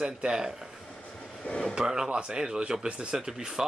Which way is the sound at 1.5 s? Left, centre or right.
Left.